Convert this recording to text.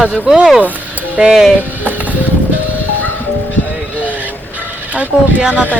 가지고 네. 아이고, 미안하다.